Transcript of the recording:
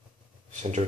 Center.